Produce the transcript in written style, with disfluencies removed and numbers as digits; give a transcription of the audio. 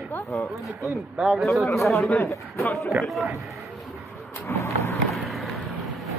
हाँ।